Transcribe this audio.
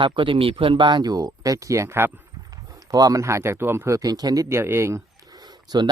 ครับก็จะมีเพื่อนบ้านอยู่ใกล้เคียงครับ เพราะว่ามันห่างจากตัวอำเภอเพียงแค่นิดเดียวเอง ส่วน